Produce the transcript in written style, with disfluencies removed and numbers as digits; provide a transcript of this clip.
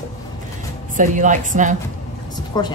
So do you like snow? Of course.